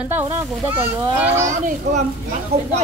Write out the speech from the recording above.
Ntau no kuv coj kom yuav.